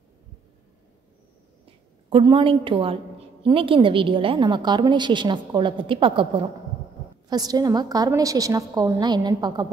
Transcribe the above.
Good morning to all. இன்றைக்கி இந்த வீடியோவில் நம்ம கார்பனைசேஷன் ஆஃப் கோலை பற்றி பார்க்க போகிறோம். ஃபஸ்ட்டு நம்ம கார்பனைசேஷன் ஆஃப் கோல்னால் என்னென்னு பார்க்க போகிறோம்.